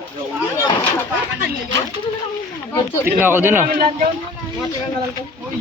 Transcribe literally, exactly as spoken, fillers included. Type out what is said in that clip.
Tignan ako dun ah.